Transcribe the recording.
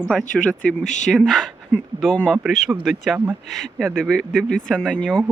Бачу, вже цей мужчина вдома прийшов до тями. Я дивлюся на нього.